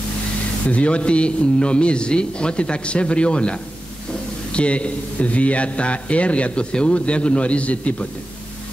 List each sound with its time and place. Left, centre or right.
0.7 s speech: left
4.6 s speech: left